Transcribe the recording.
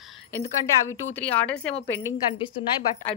ఎందుకంటే అవి 2-3 ఆర్డర్స్ ఏమో పెండింగ్ కనిపిస్తున్నాయి. But I